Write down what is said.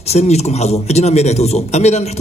ሰኒድኩም ሓዝዎም። ሕጂ ናብ ሜዳ ኣይተውፅኦም። ናብ ሜዳ እንድሕር